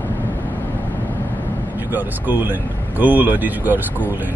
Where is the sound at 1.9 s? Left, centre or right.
Right.